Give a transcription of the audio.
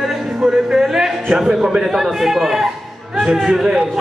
Mikolo ebele. Tu as fait combien de temps dans ce corps? J'ai duré.